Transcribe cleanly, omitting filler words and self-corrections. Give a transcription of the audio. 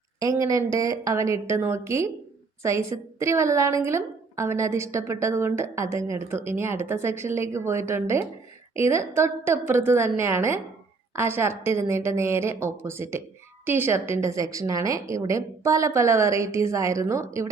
എങ്ങനെയുണ്ട്? അവൻ ഇട്ട് നോക്കി. സൈസ് ഇത്തിരി വലുതാണെങ്കിലും അവനത് ഇഷ്ടപ്പെട്ടത് കൊണ്ട് അതങ്ങെടുത്തു. ഇനി അടുത്ത സെക്ഷനിലേക്ക് പോയിട്ടുണ്ട്. ഇത് തൊട്ടപ്പുറത്ത് തന്നെയാണ്. ആ ഷർട്ട് ഇരുന്നതിന്റെ നേരെ ഓപ്പോസിറ്റ് ടീ ഷർട്ടിന്റെ സെക്ഷനാണ്. ഇവിടെ പല പല വെറൈറ്റീസ് ആയിരുന്നു. ഇവിടെ.